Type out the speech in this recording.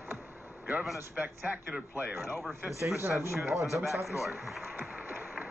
Gervin, a spectacular player, an over 50% shooter from the backcourt.